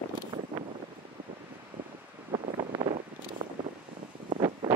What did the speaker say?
(no speech)